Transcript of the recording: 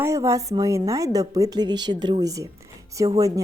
Вітаю вас, мої найдопитливіші друзі! Сьогодні